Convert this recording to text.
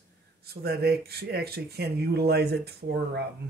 so that I actually can utilize it for